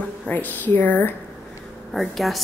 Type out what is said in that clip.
Right here, our guest